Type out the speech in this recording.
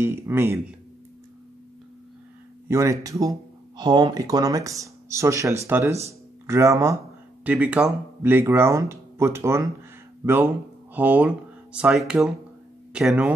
Meal. Unit 2, Home Economics, Social Studies, Drama, Typical, Playground, Put on, Bill, Hall, Cycle, Canoe.